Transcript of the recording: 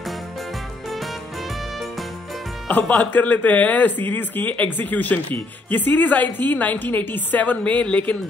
अब बात कर लेते हैं सीरीज की एग्जीक्यूशन की। ये सीरीज आई थी 1987 में, लेकिन